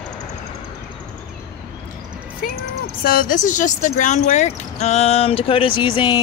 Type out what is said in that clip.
So this is just the groundwork. Dakota's using